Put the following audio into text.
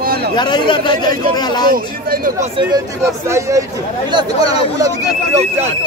Ya Raila hata hajaitupea lunch. Imekuwa 70 bob, saa hii 80. Kila siku anakula vizuri free of charge.